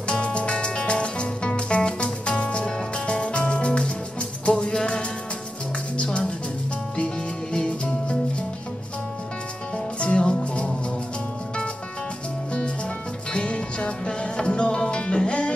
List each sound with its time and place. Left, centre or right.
0.1 s music: left
7.5 s music: left
9.9 s music: left
13.3 s music: left